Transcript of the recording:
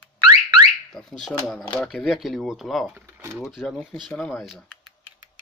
Tá funcionando. Agora quer ver aquele outro lá, ó? Aquele outro já não funciona mais, ó.